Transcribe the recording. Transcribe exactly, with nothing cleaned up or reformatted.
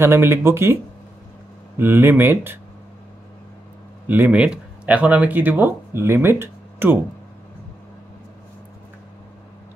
এখানে আমি লিখব কি? লিমিট, লিমিট, এখন আমি কি দিব? Limit two.